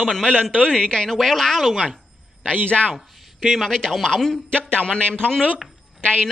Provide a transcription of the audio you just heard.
Mình mới lên tưới thì cây nó quéo lá luôn rồi. Tại vì sao? Khi mà cái chậu mỏng, chất trồng anh em thoáng nước, cây.